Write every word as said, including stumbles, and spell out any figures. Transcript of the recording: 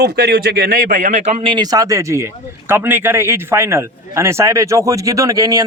Proof કર્યું છે કે નહીં ભાઈ, અમે કંપનીની સાથે છીએ, કંપની કરે એ જ ફાઇનલ. અને સાહેબે ચોખ્ખું જ કીધું ને કે એની.